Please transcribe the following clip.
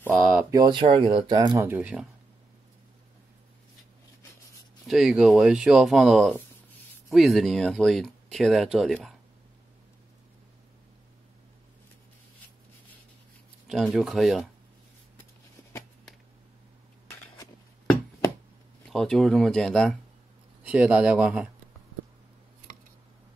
把标签给它粘上就行。这个我需要放到柜子里面，所以贴在这里吧，这样就可以了。好，就是这么简单。谢谢大家观看。